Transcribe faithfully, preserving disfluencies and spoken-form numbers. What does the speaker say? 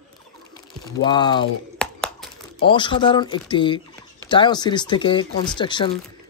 Wow, অসাধারণ একটি টায়ো series থেকে কনস্ট্রাকশন।